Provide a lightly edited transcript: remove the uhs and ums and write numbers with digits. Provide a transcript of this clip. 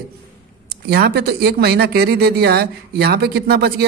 यहाँ पे तो एक महीना कैरी दे दिया है, यहाँ पे कितना बच गया?